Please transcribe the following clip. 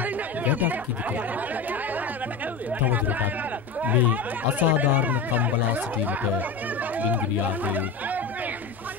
වැටක් ඉදි කෙරුණා. තවදුරටත් මේ අසාධාරණකම් බලා සිටීමට ඉංගිරියාගේ.